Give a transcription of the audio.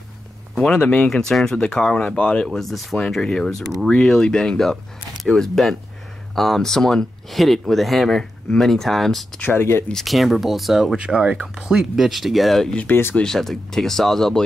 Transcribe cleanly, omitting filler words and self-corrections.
One of the main concerns with the car when I bought it was this flange right here. It was really banged up. It was bent. Someone hit it with a hammer many times to try to get these camber bolts out, which are a complete bitch to get out. You just basically just have to take a sawzall blade.